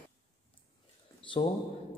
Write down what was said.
So.